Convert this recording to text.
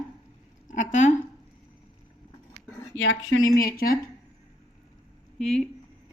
आता या क्षणी मी याच्यात ही